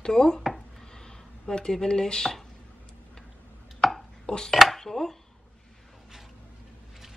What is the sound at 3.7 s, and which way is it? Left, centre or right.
Chopping, centre.